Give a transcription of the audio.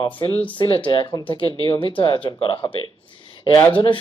মাহফিল সিলেটে এখন থেকে নিয়মিত আয়োজন করা হবে। এই আয়োজনের